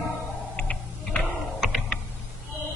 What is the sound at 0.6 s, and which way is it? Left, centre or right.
Tick-tock, left.